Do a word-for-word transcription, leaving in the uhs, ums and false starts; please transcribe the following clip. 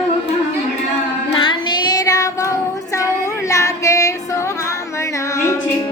નાનેરા બહુ સૌ લાગે સોહામણા. છે.